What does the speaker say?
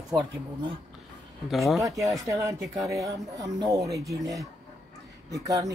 Foarte bună. Da. Și toate astea lante care am nouă regine de carne.